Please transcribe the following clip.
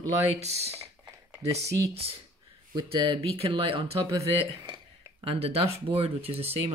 Lights, the seat with the beacon light on top of it, and the dashboard, which is the same.